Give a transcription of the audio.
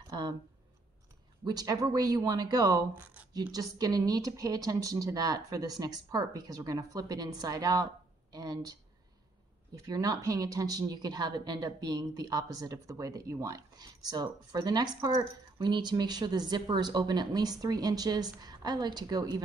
Whichever way you want to go, you're just going to need to pay attention to that for this next part because we're going to flip it inside out, and if you're not paying attention, you could have it end up being the opposite of the way that you want. So for the next part, we need to make sure the zipper is open at least 3 inches. I like to go even